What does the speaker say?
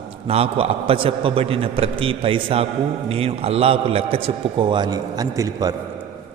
నాకు అప్పచెప్పబడిన ప్రతి పైసాకు నేను అల్లాకు లెక్క చెప్పుకోవాలి అని తెలిపారు.